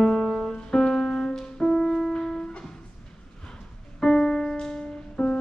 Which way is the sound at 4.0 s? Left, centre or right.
Centre.